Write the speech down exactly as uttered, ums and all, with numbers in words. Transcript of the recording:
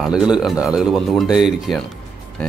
ആളുകൾ ഉണ്ട്, ആളുകൾ വന്നുകൊണ്ടേയിരിക്കുകയാണ്.